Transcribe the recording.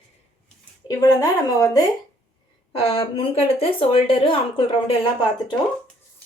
இவ்வளோ தான் நம்ம வந்து முன்கழுத்து, ஷோல்டரு, ஆம்கோல் ரவுண்டு எல்லாம் பார்த்துட்டோம்.